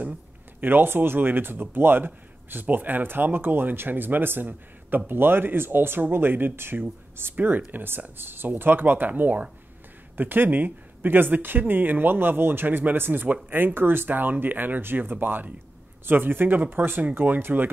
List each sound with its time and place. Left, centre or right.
0.6 s speech: right